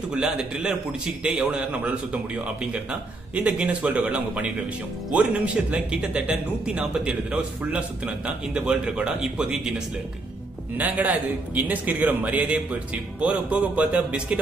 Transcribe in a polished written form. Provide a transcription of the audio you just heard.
அந்த ட்ரில்லர் பிடிச்சிக்கிட்டே எவ்வளவு நேரம் நம்மளால சுத்த முடியும் அப்படிங்கிறது தான் இந்த கின்னஸ் வேர்ல்ட் ரெக்கார்ட்ல அவங்க பண்ணிருக்கிற விஷயம். ஒரு நிமிஷத்துல கிட்டத்தட்ட 147 தடவை ஃபுல்லா சுத்தினது தான் இந்த வேர்ல்ட் ரெக்கார்டா இப்போதைக்கு கின்னஸ்ல இருக்கு. என்னங்கடா இது, கின்னஸ்க்கு இருக்கிற மரியாதையே போயிடுச்சு. போற போக பார்த்தா பிஸ்கெட்.